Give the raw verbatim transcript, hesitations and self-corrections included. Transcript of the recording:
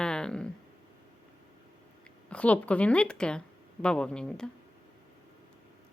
Хлопкові нитки, бавовняні, да?